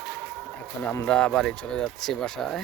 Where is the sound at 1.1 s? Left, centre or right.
Centre.